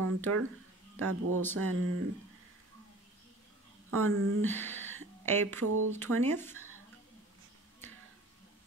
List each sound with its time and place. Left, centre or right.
0.0 s speech: right
3.9 s speech: right
4.5 s speech: centre
5.6 s speech: right
6.2 s speech: centre